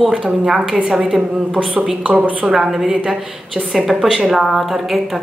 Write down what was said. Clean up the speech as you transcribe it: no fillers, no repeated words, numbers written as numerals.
Corta, quindi anche se avete un polso piccolo, polso grande, vedete, c'è sempre. Poi c'è la targhetta.